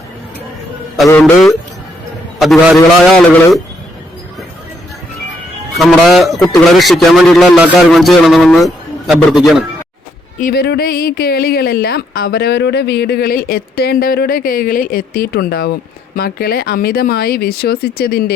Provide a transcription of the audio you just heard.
അതുകൊണ്ട് അധികാരികളായ ആളുകൾ നമ്മുടെ കുട്ടികളെ രക്ഷിക്കാൻ വേണ്ടിയിട്ടുള്ള എല്ലാ കാര്യങ്ങളും ചെയ്യണമെന്ന് അഭ്യർത്ഥിക്കുകയാണ്. ഇവരുടെ ഈ കേളികളെല്ലാം അവരവരുടെ വീടുകളിൽ എത്തേണ്ടവരുടെ കൈകളിൽ എത്തിയിട്ടുണ്ടാവും. മക്കളെ അമിതമായി വിശ്വസിച്ചതിന്റെ.